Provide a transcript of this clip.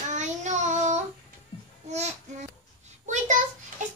Ay, no. Buitos.